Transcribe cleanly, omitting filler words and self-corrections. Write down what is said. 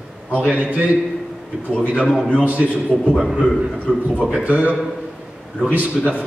En réalité, et pour évidemment nuancer ce propos un peu provocateur, le risque